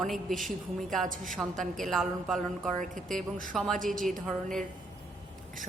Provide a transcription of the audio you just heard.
অনেক বেশি ভূমিকা আছে সন্তানকে লালন পালন করার ক্ষেত্রে এবং সমাজে যে ধরনের।